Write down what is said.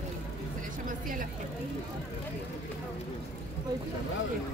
Se le llama así a la.